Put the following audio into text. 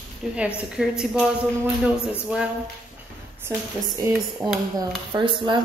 You have security bars on the windows as well, since this is on the first level.